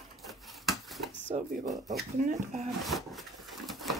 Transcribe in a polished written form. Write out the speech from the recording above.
So we will open it up.